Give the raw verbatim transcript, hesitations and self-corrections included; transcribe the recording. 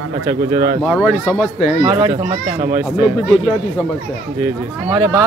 अच्छा, गुजरात। मारवाड़ी समझते हैं। मारवाड़ी समझते हैं। समझते हम लोग भी गुजराती समझते हैं। जी जी। हमारे बाप।